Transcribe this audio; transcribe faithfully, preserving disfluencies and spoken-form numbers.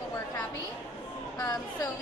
Work happy. Um, so.